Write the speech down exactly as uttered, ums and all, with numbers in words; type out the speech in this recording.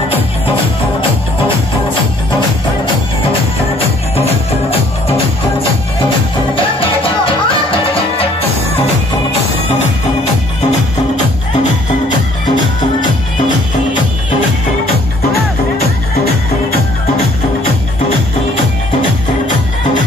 (no speech)